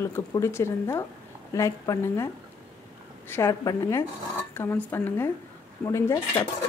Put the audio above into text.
உங்களுக்கு பிடிச்சிருந்தா லைக் பண்ணுங்கள், ஷேர் பண்ணுங்கள், கமெண்ட்ஸ் பண்ணுங்கள், முடிஞ்சால் சப்ஸ்கிரைப்.